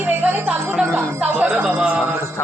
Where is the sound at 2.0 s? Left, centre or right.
Right.